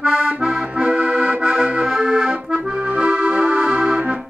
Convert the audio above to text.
(no speech)